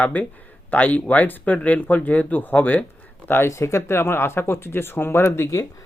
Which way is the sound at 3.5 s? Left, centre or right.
Left.